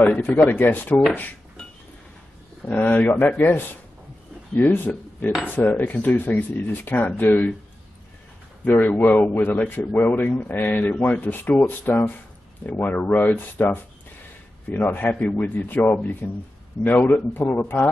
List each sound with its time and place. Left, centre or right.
0.0 s speech: left
2.6 s speech: left
8.6 s speech: left